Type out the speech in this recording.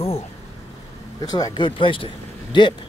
Ooh, looks like a good place to dip.